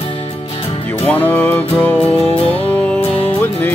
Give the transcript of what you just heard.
You wanna grow old with me?